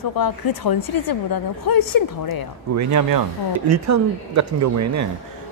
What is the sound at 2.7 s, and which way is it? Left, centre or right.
A man's voice, right.